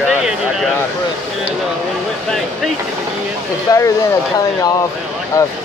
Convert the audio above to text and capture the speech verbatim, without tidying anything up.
I got it. And uh, when he went back teaching again. It's better than a cutting off of.